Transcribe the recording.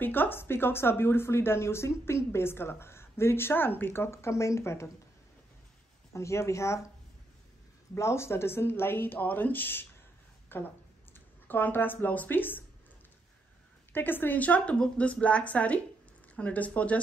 Peacocks. Peacocks are beautifully done using pink base color. Vriksha and peacock combined pattern. And here we have blouse that is in light orange color. Contrast blouse piece. Take a screenshot to book this black saree, and it is for just